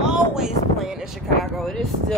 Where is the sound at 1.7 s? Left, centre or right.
Centre.